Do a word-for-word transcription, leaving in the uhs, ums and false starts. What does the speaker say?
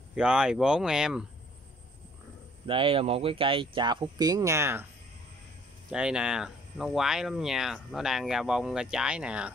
Rồi bốn em. Đây là một cái cây trà phúc kiến nha. Đây nè, nó quái lắm nha, nó đang ra bông ra trái nè.